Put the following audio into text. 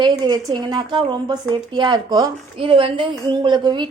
செய்து வச்சிங்கனாக்கா ரொம்ப சேஃப்டியாக இருக்கும். இது வந்து உங்களுக்கு.